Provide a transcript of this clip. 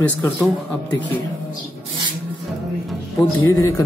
Press करता हूँ, अब देखिए बहुत धीरे धीरे।